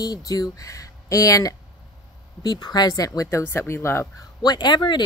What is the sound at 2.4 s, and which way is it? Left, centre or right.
Speech, left.